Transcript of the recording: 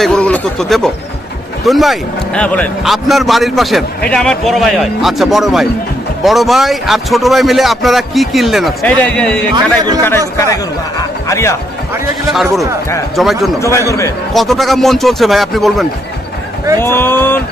এই গরুগুলো তথ্য দেব। তুন ভাই, হ্যাঁ বলেন। আপনার বাড়ির পাশের? এটা আমার বড় ভাই হয়। আচ্ছা, বড় ভাই, বড় ভাই আর ছোট ভাই মিলে আপনারা কি কিনলেন আজকে? এইটা কাটাই গরু, কাটাই গরু, আরিয়া ষাঁড় গরু। হ্যাঁ। জবাইয়ের জন্য। জবাই করবে। কত টাকা মন চলছে ভাই আপনি বলবেন? মন।